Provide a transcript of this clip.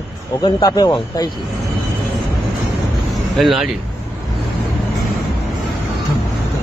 我跟大便王在一起。在哪里？